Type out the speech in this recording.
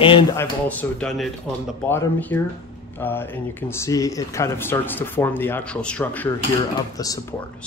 And I've also done it on the bottom here, and you can see it kind of starts to form the actual structure here of the support.